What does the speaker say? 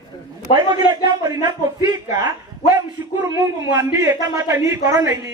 Kwa hivyo kila jambo linapofika, we mshukuru Mungu, mwambie kama hata ni corona ili.